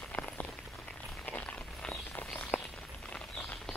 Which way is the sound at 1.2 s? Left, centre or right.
Left.